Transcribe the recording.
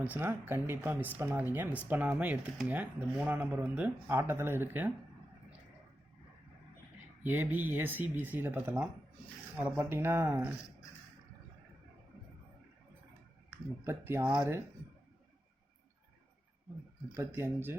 வந்துச்சுன்னா கண்டிப்பாக மிஸ் பண்ணாதீங்க, மிஸ் பண்ணாமல் எடுத்துக்கோங்க. இந்த மூணாம் நம்பர் வந்து ஆட்டத்தில் இருக்குது. ஏபி ஏசி பிசியில் பார்த்தலாம். அதில் பார்த்தீங்கன்னா 36, 35.